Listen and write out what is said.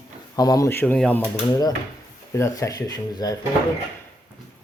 Hamamın işığının yanmadığına görə biraz çəkilişimiz zəif oldu.